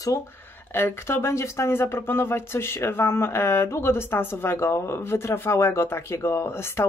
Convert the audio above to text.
Kto będzie w stanie zaproponować coś Wam długodystansowego, wytrwałego, takiego stałego.